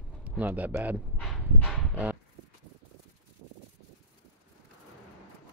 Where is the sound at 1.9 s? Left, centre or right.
Right.